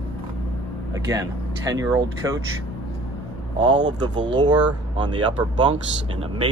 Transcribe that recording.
Again, 10-year-old coach. All of the velour on the upper bunks and amazing.